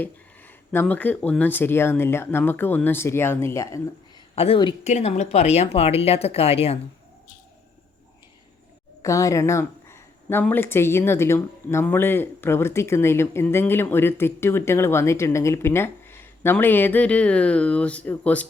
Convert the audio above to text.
നമുക്ക് ഒന്നും ശരിയാകുന്നില്ല, നമുക്ക് ഒന്നും ശരിയാകുന്നില്ല എന്ന്. അത് ഒരിക്കലും നമ്മൾ പറയാൻ പാടില്ലാത്ത കാര്യമാണ്. കാരണം നമ്മൾ ചെയ്യുന്നതിലും നമ്മൾ പ്രവർത്തിക്കുന്നതിലും എന്തെങ്കിലും ഒരു തെറ്റുകുറ്റങ്ങൾ വന്നിട്ടുണ്ടെങ്കിൽ പിന്നെ നമ്മൾ ഏതൊരു.